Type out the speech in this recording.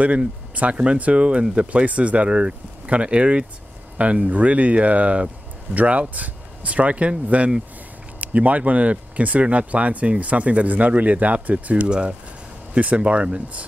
Live in Sacramento and the places that are kind of arid and really drought striking, then you might want to consider not planting something that is not really adapted to this environment.